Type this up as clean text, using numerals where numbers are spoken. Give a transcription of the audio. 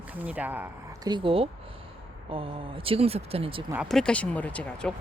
갑니다. 그리고 지금서부터는 지금 아프리카 식물을 제가 조금.